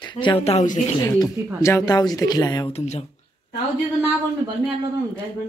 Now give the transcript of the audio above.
जाओ ताऊ जी से खिलाओ तुम, जाओ ताऊ जी से खिलाया हो तुम, जाओ। ताऊ जी तो ना बोल में भल में।